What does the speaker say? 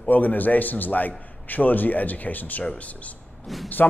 Organizations like Trilogy Education Services. Some